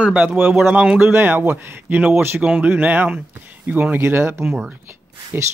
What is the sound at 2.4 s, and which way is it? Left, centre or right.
Speech, right.